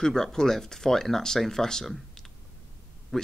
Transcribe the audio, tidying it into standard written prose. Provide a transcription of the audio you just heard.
Kubrat Pulev to fight in that same fashion, which